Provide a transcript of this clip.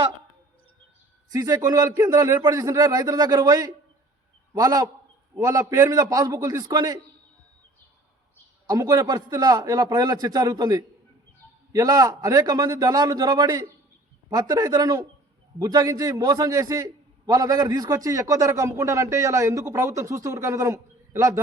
CC కొనుగోలు కేంద్రాలు ఏర్పాటు చేసిన రైతుల దగ్గర పోయి వాళ్ళ వాళ్ళ పేరు మీద పాస్బుక్లు తీసుకొని అమ్ముకునే పరిస్థితుల ఇలా ప్రజల చర్చ జరుగుతుంది. ఇలా అనేక మంది దళాలు జొరబడి పత్తి రైతులను బుజ్జగించి మోసం చేసి వాళ్ళ దగ్గర తీసుకొచ్చి ఎక్కువ ధరకు అమ్ముకుంటారంటే ఇలా ఎందుకు ప్రభుత్వం చూస్తూ ఊరుకనుదనం ఇలా.